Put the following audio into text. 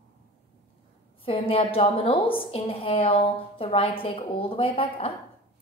Firm the abdominals. Inhale the right leg all the way back up.